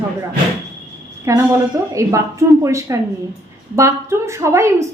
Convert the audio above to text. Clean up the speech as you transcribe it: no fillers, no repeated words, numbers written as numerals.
ঝগড়া কেন বলো তো? এই বাথরুম পরিষ্কার নিয়ে। বাথরুম সবাই ইউজ।